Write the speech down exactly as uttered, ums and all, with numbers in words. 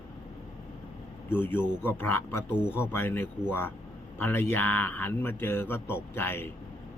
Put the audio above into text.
อยู่ๆก็ผละประตูเข้าไปในครัว ภรรยาหันมาเจอก็ตกใจ